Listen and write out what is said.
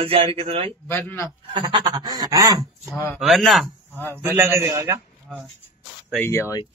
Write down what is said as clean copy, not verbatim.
कौन सी आ रही किशन भाई? वरना। हाँ? हाँ। वरना? हाँ, तू लगा देगा क्या? हाँ। सही है भाई।